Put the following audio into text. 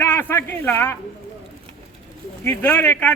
असा केला की जर एका